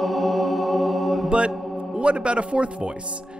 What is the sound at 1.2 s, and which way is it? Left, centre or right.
Mantra, right.